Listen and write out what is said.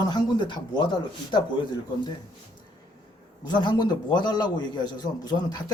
한 군데 다 모아달라, 이따 보여드릴 건데 무선 한 군데 모아달라고 얘기하셔서 무선은 다.